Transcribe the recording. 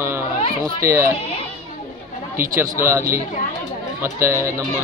ಸಂಸ್ಥೆಯ ಟೀಚರ್ಸ್ಗಳಾಗಲಿ ಮತ್ತು ನಮ್ಮ.